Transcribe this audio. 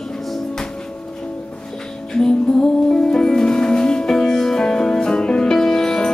Memories.